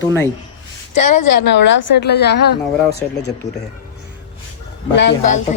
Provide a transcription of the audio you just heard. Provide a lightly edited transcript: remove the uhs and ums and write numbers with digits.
નહીં. ચાલે જા, નવડાવશે એટલે જા. હા. નવરાવશે એટલે જતું રહે. બાકી હાલ તો.